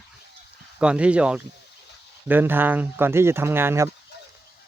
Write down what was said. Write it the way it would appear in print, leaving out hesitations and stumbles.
ก่อนที่จะออก เดินทางก่อนที่จะทำงานครับ